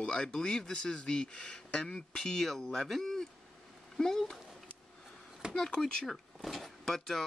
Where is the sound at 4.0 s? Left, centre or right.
Centre.